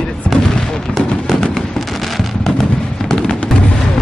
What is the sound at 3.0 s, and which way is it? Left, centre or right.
Music, centre.